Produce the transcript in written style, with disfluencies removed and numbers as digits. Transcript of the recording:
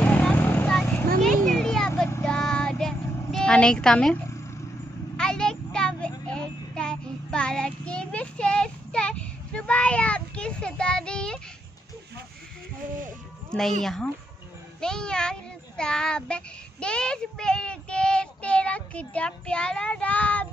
अनेकता में। अनेकता में एकता है, भारत की विशेषता है। सुबह आपकी सदा नहीं यहाँ। नहीं यहाँ साहब है। देश मेरे देश तेरा कितना प्यारा नाम।